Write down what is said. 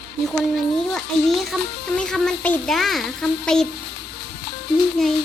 มีคนวันนี้ด้วยไอ้ยี่คำทำไมคำมันติดอ่ะคำติด นี่ไง